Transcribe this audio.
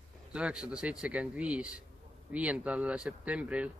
1975 5. Septembril.